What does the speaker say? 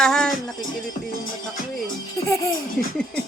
Nakikiliti yung mata ko eh.